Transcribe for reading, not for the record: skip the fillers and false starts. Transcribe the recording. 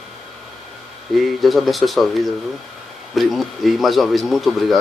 E Deus abençoe sua vida, viu? E mais uma vez, muito obrigado.